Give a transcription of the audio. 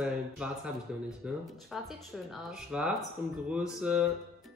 Schwarz habe ich noch nicht, ne? Schwarz sieht schön aus. Schwarz und Größe.